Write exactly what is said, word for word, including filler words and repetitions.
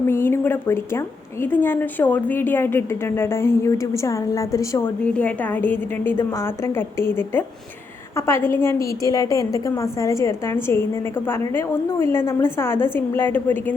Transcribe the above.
മീനും കൂടെ പൊരിക്കാം. ഇത് ഞാനൊരു ഷോർട്ട് വീഡിയോ ആയിട്ട് ഇട്ടിട്ടുണ്ട് കേട്ടോ. യൂട്യൂബ് ചാനലിനകത്തൊരു ഷോർട്ട് വീഡിയോ ആയിട്ട് ആഡ് ചെയ്തിട്ടുണ്ട്, ഇത് മാത്രം കട്ട് ചെയ്തിട്ട്. അപ്പോൾ അതിൽ ഞാൻ ഡീറ്റെയിൽ ആയിട്ട് എന്തൊക്കെ മസാല ചേർത്താണ് ചെയ്യുന്നതെന്നൊക്കെ പറഞ്ഞിട്ട്, ഒന്നുമില്ല, നമ്മൾ സാധാ സിമ്പിളായിട്ട് പൊരിക്കുന്ന.